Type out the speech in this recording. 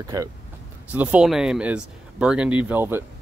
Coat. So the full name is Burgundy Velvet.